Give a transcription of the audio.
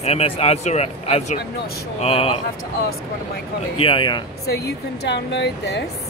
MS Azure. I'm not sure. I'll have to ask one of my colleagues. Yeah. So you can download this.